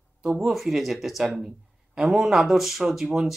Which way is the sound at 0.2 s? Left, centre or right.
Centre.